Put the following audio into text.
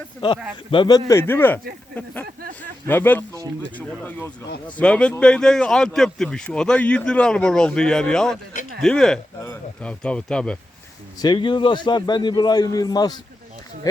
Mehmet Bey değil mi? Mehmet Bey de Antep demiş. O da Yiğidin armağan oldu yer ya. Değil mi? Evet. Tabii. Sevgili dostlar, ben İbrahim Yılmaz.